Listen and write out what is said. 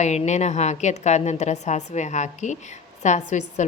ಎಣ್ಣೆನ ಹಾಕಿ, ಅದಕ್ಕಾದ ನಂತರ ಸಾಸಿವೆ ಹಾಕಿ, ಸಾಸಿವೆ ಸ್ವಲ್ಪ.